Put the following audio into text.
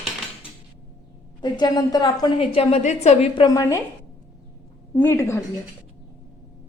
त्याच्यानंतर आपण ह्याच्यामध्ये चवीप्रमाणे मीठ घालूयात.